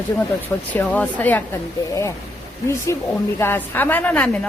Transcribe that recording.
오징어도 좋지요. 서해안 건데 25미가 4만원 하면.